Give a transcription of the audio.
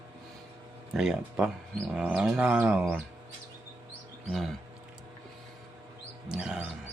Ayan pa. Ano. Yan.